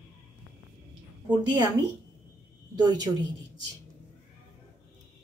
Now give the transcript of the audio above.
উপর দিয়ে আমি দই ছড়িয়ে দিচ্ছি।